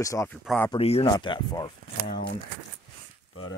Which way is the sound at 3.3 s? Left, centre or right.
Left.